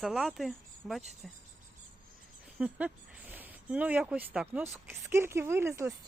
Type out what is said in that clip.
Салати, бачите? Ну, якось так. Ну, скільки вилізло,